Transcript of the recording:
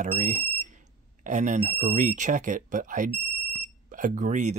Battery and then recheck it, but I agree.